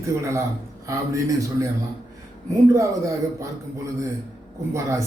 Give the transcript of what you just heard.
விடலாம் அப்படின்னு சொல்லிடலாம். மூன்றாவதாக பார்க்கும் பொழுது கும்பராசி.